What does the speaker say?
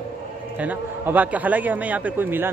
है ना। और बाकी हालांकि हमें यहाँ पर कोई मिला।